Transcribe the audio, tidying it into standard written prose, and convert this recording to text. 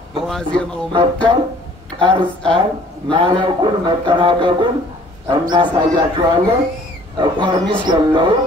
በዋዜማው መጥተን ቀርጸን ማለቁን መጠናቀቁን እናሳያችኋለን። ኮርኒስ የለውም።